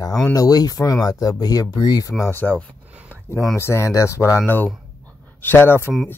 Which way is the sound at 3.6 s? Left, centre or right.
Left.